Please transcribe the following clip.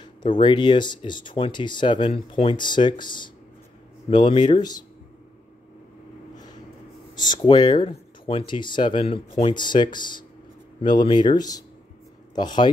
The radius is 27.6 millimeters. Squared, 27.6 millimeters. The height